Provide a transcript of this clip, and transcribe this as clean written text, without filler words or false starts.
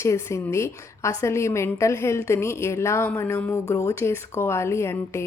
చేసింది. అసలు ఈ మెంటల్ హెల్త్ని ఎలా మనము గ్రో చేసుకోవాలి అంటే.